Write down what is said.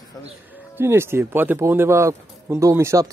Cine știe, poate pe undeva în 2017.